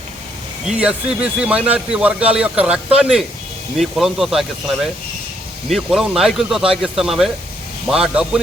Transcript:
ఈ SC BC minority వర్గాల యొక్క రక్తాన్ని నీ కులంతో తాకిస్తున్నావే, నీ కులం నాయకులతో తాకిస్తున్నావే. మా డబ్బుని.